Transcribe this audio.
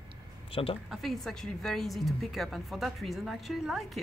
Chantal? I think it's actually very easy to pick up, and for that reason I actually like it.